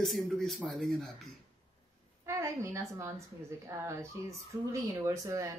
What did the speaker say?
Seem to be smiling and happy. I like Nina Simone's music. She's truly universal and